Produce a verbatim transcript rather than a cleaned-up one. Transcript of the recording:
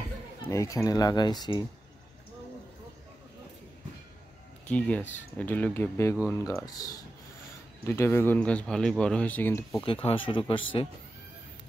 এইখানে লাগাইছি কি গাছ, এটা হলো গিয়ে বেগুন গাছ। দুইটা বেগুন গাছ ভালোই বড় হয়েছে, কিন্তু পোকে খাওয়া শুরু করছে।